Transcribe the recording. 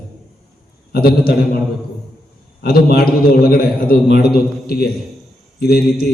ಅದನ್ನು ತಡೆ ಮಾಡಬೇಕು. ಅದು ಮಾಡಿದ ಒಳಗಡೆ, ಅದು ಮಾಡೋದೊಟ್ಟಿಗೆ ಇದೇ ರೀತಿ.